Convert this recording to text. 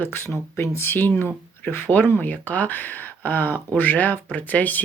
Комплексну пенсійну реформу, яка уже в процесі.